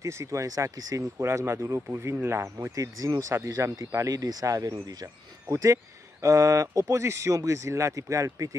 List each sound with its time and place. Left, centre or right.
0.0 s speech: right